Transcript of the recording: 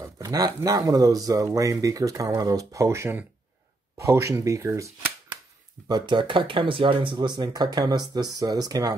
But not one of those lame beakers, kind of one of those potion beakers. But Cut Chemist, the audience is listening. Cut Chemist, this came out.